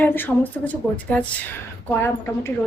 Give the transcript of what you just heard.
সমস্ত কিছু গোছগাছ করা মোটামুটি।